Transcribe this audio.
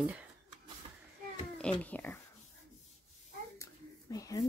In here. My hands.